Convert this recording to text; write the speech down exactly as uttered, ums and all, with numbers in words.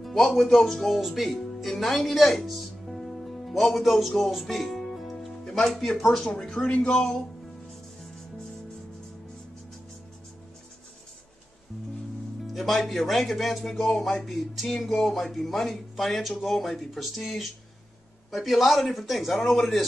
What would those goals be? In ninety days, what would those goals be? It might be a personal recruiting goal. It might be a rank advancement goal. It might be team goal. It might be money, financial goal. It might be prestige. It might be a lot of different things. I don't know what it is.